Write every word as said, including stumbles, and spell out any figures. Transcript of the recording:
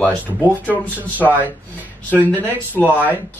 Applies to both terms inside. So in the next line,